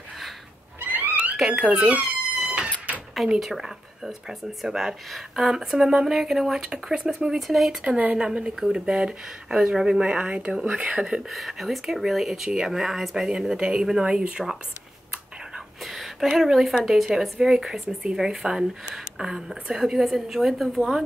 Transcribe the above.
Getting cozy. I need to wrap those presents so bad. So my mom and I are gonna watch a Christmas movie tonight, and then I'm gonna go to bed. I was rubbing my eye, don't look at it. I always get really itchy at my eyes by the end of the day, even though I use drops. I don't know. But I had a really fun day today. It was very Christmassy, very fun. So I hope you guys enjoyed the vlog.